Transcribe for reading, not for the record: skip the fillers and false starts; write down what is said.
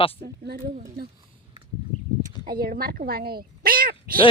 Marco no. Ayo Marco bang e.